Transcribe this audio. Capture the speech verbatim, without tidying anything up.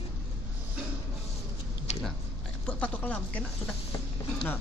Nah, patok alam kena sudah. Nah.